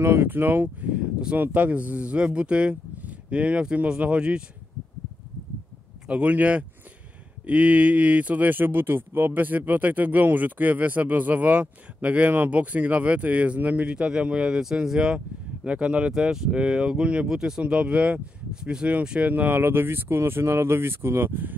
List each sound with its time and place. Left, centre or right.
0.0 s speech: right
0.9 s speech: centre
6.0 s speech: centre